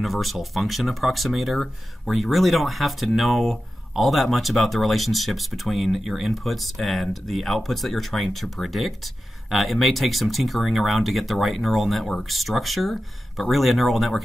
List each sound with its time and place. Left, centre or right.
0.0 s speech: centre